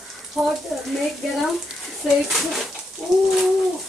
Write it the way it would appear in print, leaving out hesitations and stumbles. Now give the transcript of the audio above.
Hot, make garam, say, ooh.